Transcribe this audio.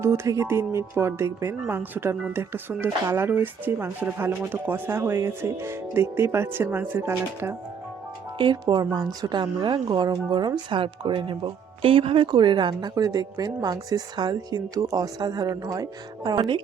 2 থেকে 3 মিনিট পর দেখবেন মাংসটার মধ্যে একটা সুন্দর কালারও এসছে, মাংসটা ভালো মতো কষা হয়ে গেছে, দেখতেই পাচ্ছেন মাংসের কালারটা। এরপর মাংসটা আমরা গরম গরম সার্ভ করে নেব। এইভাবে করে রান্না করে দেখবেন মাংসের স্বাদ কিন্তু অসাধারণ হয় আর অনেক।